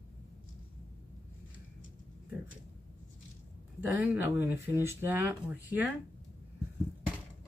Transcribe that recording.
Perfect. Then now we're going to finish that over here.